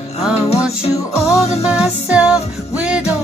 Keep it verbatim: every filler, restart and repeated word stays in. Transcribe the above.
I want you all to myself. We don't.